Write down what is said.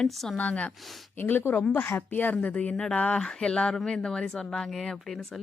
சொன்னாங்க. எங்களுக்கும் ரொம்ப ஹாப்பியாக இருந்தது, என்னடா எல்லாருமே இந்த மாதிரி சொன்னாங்க அப்படின்னு சொல்லி.